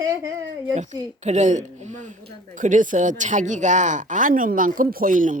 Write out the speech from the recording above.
역시. 그래, 엄마는 못한다. 그래서 자기가 아는 만큼 보이는.